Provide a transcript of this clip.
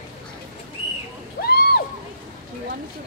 You want me to